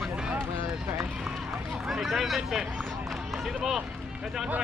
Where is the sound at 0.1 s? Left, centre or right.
Right.